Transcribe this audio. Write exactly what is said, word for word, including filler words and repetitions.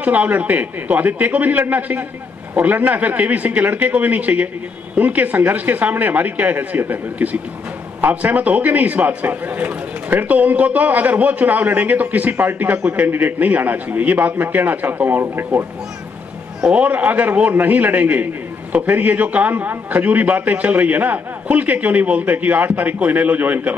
चुनाव लड़ते हैं तो आदित्य को भी नहीं लड़ना चाहिए, और लड़ना है फिर केवी सिंह के लड़के को भी नहीं चाहिए। उनके संघर्ष के सामने हमारी क्या हैसियत है फिर किसी की? आप सहमत हो कि नहीं इस बात से? फिर तो उनको तो अगर वो चुनाव लड़ेंगे तो किसी पार्टी का कोई कैंडिडेट नहीं आना चाहिए, ये बात मैं कहना चाहता हूं ऑन रिकॉर्ड। और अगर वो नहीं लड़ेंगे तो फिर ये जो कान खजूरी बातें चल रही है ना, खुल के क्यों नहीं बोलते कि आठ तारीख को इनेलो ज्वाइन कर।